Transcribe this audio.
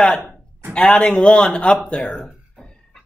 Adding 1 up there.